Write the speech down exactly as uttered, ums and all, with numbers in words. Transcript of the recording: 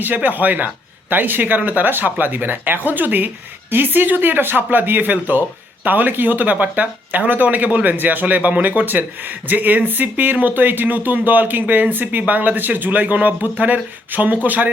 হিসেবে হয় না, তাই সে কারণে তারা শাপলা দিবে না। এখন যদি ইসি যদি এটা শাপলা দিয়ে ফেলতো, তাহলে কি হতো ব্যাপারটা? এখন হয়তো অনেকে বলবেন যে আসলে, বা মনে করছেন যে এনসিপির মতো একটি নতুন দল কিংবা এনসিপি বাংলাদেশের জুলাই গণ অভ্যুত্থানের সম্মুখ সারির।